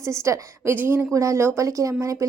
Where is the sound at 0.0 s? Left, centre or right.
Right.